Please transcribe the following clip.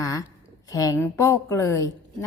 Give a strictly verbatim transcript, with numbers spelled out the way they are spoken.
แข็งโป๊กเลย